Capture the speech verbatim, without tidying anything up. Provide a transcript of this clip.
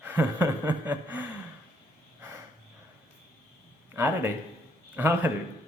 ആരടേ ആളാര്?